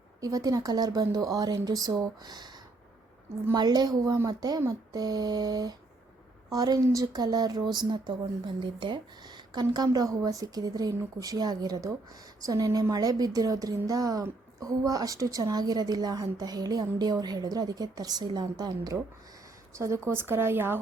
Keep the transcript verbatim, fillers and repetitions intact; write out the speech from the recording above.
ಇವತ್ತಿನ ಕಲರ್ ಬಂದು orange. So ಮಳ್ಳೆ ಹೂವು ಮತ್ತು ಮತ್ತು ಆರೆಂಜ್ ಕಲರ್ ರೋಸ್ನ ತೊಗೊಂಡು ಬಂದಿದ್ದೆ. ಕನಕಾಂಬ್ರ ಹೂವು ಸಿಕ್ಕಿದಿದ್ರೆ ಇನ್ನೂ ಖುಷಿಯಾಗಿರೋದು. ಸೊ ನೆನ್ನೆ ಮಳೆ ಬಿದ್ದಿರೋದ್ರಿಂದ ಹೂವು ಅಷ್ಟು ಚೆನ್ನಾಗಿರೋದಿಲ್ಲ ಅಂತ ಹೇಳಿ ಅಂಗಡಿಯವ್ರು ಹೇಳಿದ್ರು, ಅದಕ್ಕೆ ತರಿಸಿಲ್ಲ ಅಂತ ಅಂದರು. ಸೊ ಅದಕ್ಕೋಸ್ಕರ ಯಾವ.